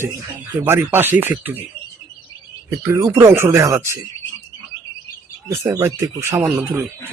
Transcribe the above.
বাড়ির পাশেই ফ্যাক্টরি, ফ্যাক্টরির উপরে অংশ দেখা যাচ্ছে, ঠিক আছে, বাড়িতে খুব সামান্য দূরে।